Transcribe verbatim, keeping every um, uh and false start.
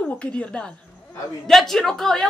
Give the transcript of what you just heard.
Owuok e dier dala. Jachien okawo.